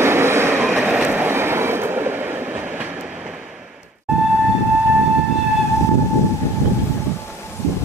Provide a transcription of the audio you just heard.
(no speech)